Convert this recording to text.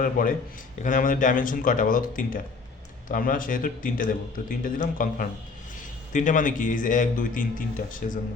পরে এখানে আমাদের ডাইমেনশন কয়টা বলো তো? তিনটা। তো আমরা সেহেতু তিনটা দেবো। তো তিনটা দিলাম, কনফার্ম। তিনটা মানে কি? এই যে 1 2 3, তিনটা, সেজন্য।